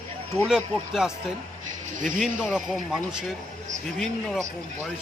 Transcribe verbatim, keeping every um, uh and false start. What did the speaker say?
টোলে পড়তে আসতেন বিভিন্ন রকম মানুষের, বিভিন্ন রকম বয়স।